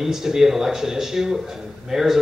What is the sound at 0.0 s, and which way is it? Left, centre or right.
A man's voice, centre.